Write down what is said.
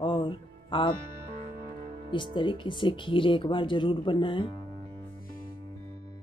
और आप इस तरीके से खीर एक बार ज़रूर बनाएं।